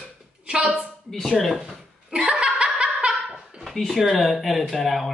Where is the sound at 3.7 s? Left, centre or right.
Centre.